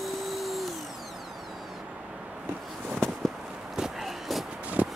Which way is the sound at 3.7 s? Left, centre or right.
Centre.